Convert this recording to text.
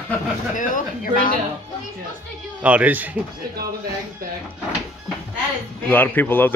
Who? Your Brenda. mom? Oh, did she? Took all the bags back. That is A lot of people love.